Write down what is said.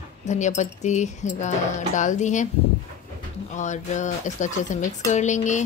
धनिया पत्ती डाल दी है और इसको अच्छे से मिक्स कर लेंगे।